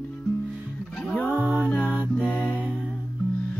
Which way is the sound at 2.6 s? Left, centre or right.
Centre.